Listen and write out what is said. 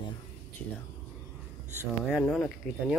Yan sila. So ayan, no, nakikita niyo.